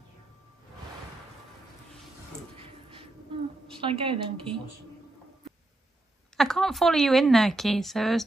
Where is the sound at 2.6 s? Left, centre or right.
Centre.